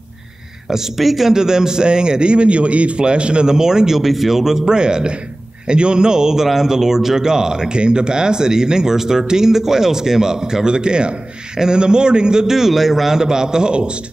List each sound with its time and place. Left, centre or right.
0.9 s a man's voice: centre
1.3 s a man's voice: right
3.0 s a man's voice: right
3.4 s speech: right
4.0 s a man's voice: centre
4.7 s speech: right
12.4 s a man's voice: centre
13.1 s speech: right